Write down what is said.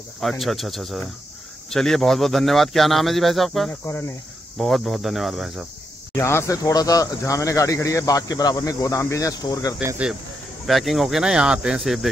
अच्छा अच्छा अच्छा अच्छा, चलिए बहुत बहुत धन्यवाद। क्या नाम है जी भाई साहब का? मेरा करण है। बहुत बहुत धन्यवाद भाई साहब। यहाँ से थोड़ा सा जहाँ मैंने गाड़ी खड़ी है बाग के बराबर में गोदाम भी है, स्टोर करते हैं सेब, पैकिंग होके ना यहाँ आते हैं सेब।